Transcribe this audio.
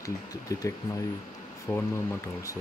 It will detect my phone movement also.